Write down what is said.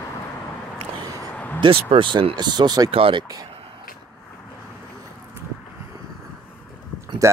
This person is so psychotic that